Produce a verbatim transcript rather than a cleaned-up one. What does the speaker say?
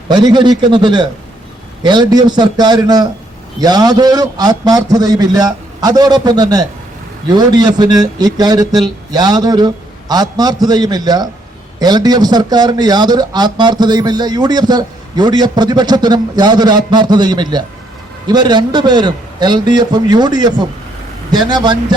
പരിഹരിക്കുന്നതിൽ L D F സർക്കാരിന് യാതൊരു ആത്മാർത്ഥതയുമില്ല. അതോടൊപ്പം തന്നെ യു ഡി എഫിന് ഇക്കാര്യത്തിൽ യാതൊരു ആത്മാർത്ഥതയുമില്ല. L D F സർക്കാരിന് യാതൊരു ആത്മാർത്ഥതയുമില്ല. U D F U D F പ്രതിപക്ഷത്തിനും യാതൊരു ആത്മാർത്ഥതയുമില്ല. ഇവർ രണ്ടുപേരും, എൽ ഡി എഫും യു ഡി എഫും ജനവഞ്ച.